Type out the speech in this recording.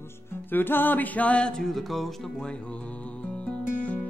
Through Derbyshire to the coast of Wales.